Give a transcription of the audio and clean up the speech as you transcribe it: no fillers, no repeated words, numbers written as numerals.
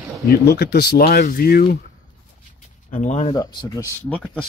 You look at this live view and line it up. So just look at the